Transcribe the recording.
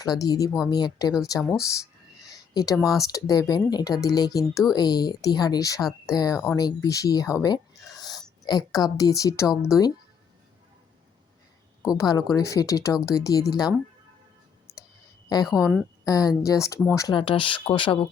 দিয়ে দিব আমি 1 টেবিল চামচ। এটা মাস্ট দেবেন, এটা দিলে কিন্তু এই তিহারির স্বাদ অনেক বেশি হবে। 1 কাপ দিয়েছি টক দই, খুব ভালো করে ফেটে টক দই দিয়ে দিলাম। এখন জাস্ট মশলাটা কষাবো।